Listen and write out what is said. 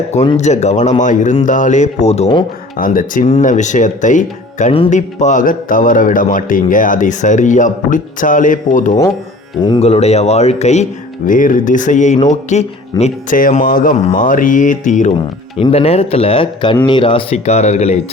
கொஞ்சம் கவனமாக இருந்தாலே போதும், அந்த சின்ன விஷயத்தை கண்டிப்பாக தவற விட மாட்டீங்க. அதை சரியாக பிடிச்சாலே போதும், உங்களுடைய வாழ்க்கை வேறு திசையை நோக்கி நிச்சயமாக மாறியே தீரும். இந்த நேரத்தில் கன்னி ராசிக்காரர்களை.